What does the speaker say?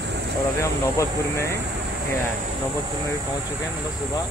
और अभी हम नौबतपुर में हैं, नौबतपुर में भी पहुंच चुके हैं, मतलब सुबह।